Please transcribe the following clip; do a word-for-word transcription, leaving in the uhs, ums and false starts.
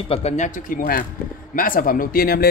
Và cân nhắc trước khi mua hàng. Mã sản phẩm đầu tiên em lên.